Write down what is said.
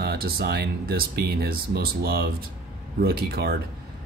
to sign, this being his most loved rookie card.